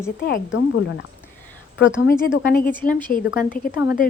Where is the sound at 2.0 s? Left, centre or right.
Left.